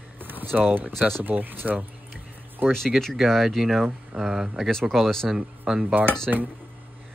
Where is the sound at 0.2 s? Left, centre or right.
Right.